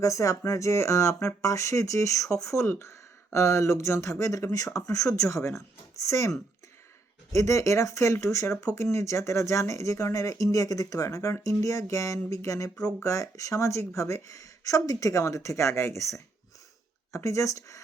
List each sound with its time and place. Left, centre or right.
0.0 s speech: left
7.3 s speech: left